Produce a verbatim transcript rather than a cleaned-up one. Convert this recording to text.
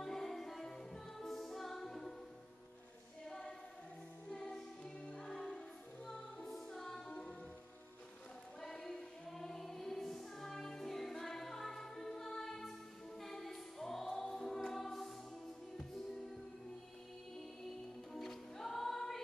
And I've known some. Until I first met you, I was lonesome. But when you came inside, dear, my heart grew light, and this old world seems new to me. You're